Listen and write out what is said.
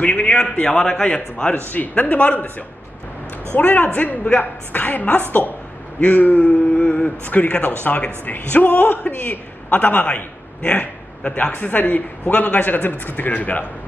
ぐにゅぐにゅって柔らかいやつもあるし、何でもあるんですよ。これら全部が使えますという作り方をしたわけですね。非常に頭がいいね。だってアクセサリー他の会社が全部作ってくれるから。